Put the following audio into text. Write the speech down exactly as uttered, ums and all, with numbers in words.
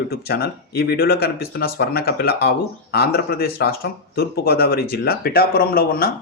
YouTube channel. ఈ వీడియోలో కనిపిస్తున్న స్వర్ణ కపిల ఆవు ఆంధ్రప్రదేశ్ రాష్ట్రం తూర్పుగోదావరి జిల్లా పిఠాపురంలో ఉన్న.